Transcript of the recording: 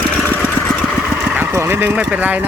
หลังถ่วงนิดนึงไม่เป็นไรนะ